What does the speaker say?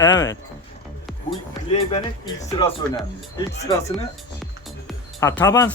Evet. Bu kleybenin ilk sırası önemli. İlk sırasını Ha, taban.